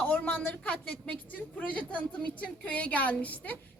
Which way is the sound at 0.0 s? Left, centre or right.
Left.